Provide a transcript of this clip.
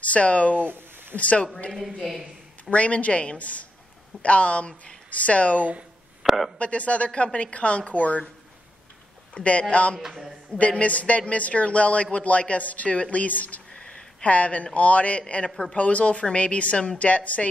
So Raymond James. Raymond James. But this other company, Concord, that Mr. Lellig would like us to at least have an audit and a proposal for maybe some debt